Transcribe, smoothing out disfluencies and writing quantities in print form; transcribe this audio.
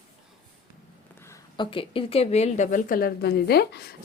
Okay, ಇದಕ್ಕೆ veil double colour ಬಂದಿದೆ.